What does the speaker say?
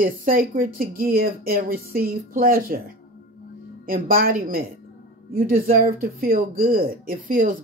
It's sacred to give and receive pleasure. Embodiment. You deserve to feel good. It feels